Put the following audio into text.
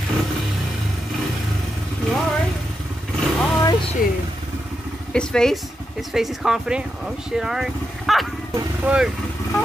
Alright. Alright, shit. His face is confident. Oh shit, alright. Fuck.